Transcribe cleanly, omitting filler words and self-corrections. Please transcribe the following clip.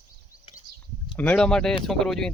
મેળવવા માટે શું કરવું જોઈએ?